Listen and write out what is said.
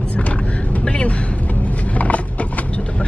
Блин, что-то.